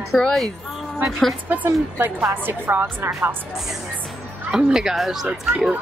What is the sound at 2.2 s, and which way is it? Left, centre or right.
A woman's voice, right.